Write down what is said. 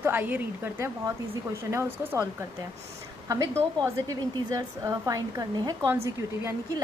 तो आइए रीड करते हैं, बहुत इजी क्वेश्चन है और उसको सॉल्व करते हैं। हमें दो positive integers find करने हैं कॉन्जिक्यूटिव, यानी कि।